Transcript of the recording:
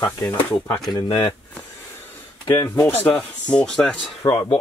Packing, that's all packing in there. Again, more stuff, more set. Right, what